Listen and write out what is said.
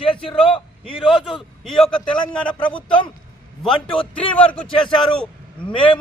చేసిర్రో ఈరోజు ఈ యొక్క తెలంగాణ ప్రభుత్వం 1 2 3 వరకు చేశారు. మేము.